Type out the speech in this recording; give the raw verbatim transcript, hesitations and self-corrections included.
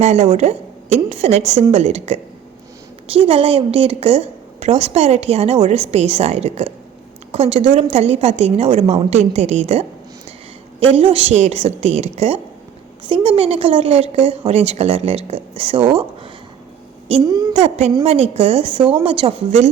மேலே ஒரு infinite symbol இருக்குது. கீழெல்லாம் எப்படி இருக்குது? ப்ராஸ்பேரிட்டியான ஒரு ஸ்பேஸாக இருக்குது. கொஞ்சம் தூரம் தள்ளி பார்த்தீங்கன்னா ஒரு மவுண்டெயின் தெரியுது. எல்லோ ஷேட் சுற்றி இருக்குது. சிங்கம் என்ன கலரில் இருக்குது? ஆரஞ்சு கலரில் இருக்குது. ஸோ இந்த பெண்மணிக்கு so much of will.